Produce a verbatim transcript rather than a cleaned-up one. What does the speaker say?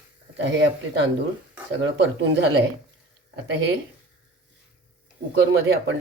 आता हे आपले तांदूळ सगळं परतून झालं आहे. आता हे कुकरमध्ये आपण.